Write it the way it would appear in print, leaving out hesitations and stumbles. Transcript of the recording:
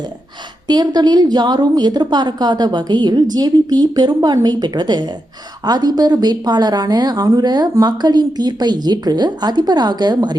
தேர்தலில் யாரும் எதிர்பார்க்காத வகையில் JVP பெரும்பான்மை பெற்றது. அதிபர் வேட்பாளரான அனுர மக்களின் தீர்ப்பை ஏற்று அதிபராக.